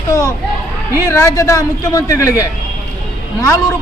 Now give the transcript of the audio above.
ಈ ರಾಜ್ಯದ ಮುಖ್ಯಮಂತ್ರಿಗಳಿಗೆ ಮಾಲೂರು.